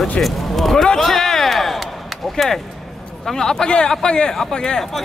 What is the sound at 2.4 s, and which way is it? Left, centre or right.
Speech, centre.